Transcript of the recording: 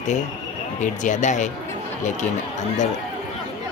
भीड़ ज़्यादा है, लेकिन अंदर।